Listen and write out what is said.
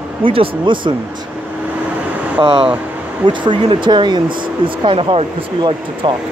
We just listened, which for Unitarians is kind of hard because we like to talk.